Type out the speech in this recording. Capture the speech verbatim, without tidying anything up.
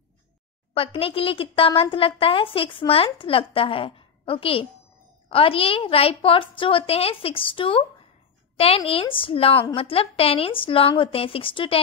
पकने के लिए कितना मंथ लगता है? सिक्स मंथ लगता है। ओके, और ये राइप पॉड्स जो होते हैं six to ten inch long, मतलब ten inch long होते हैं, six to ten.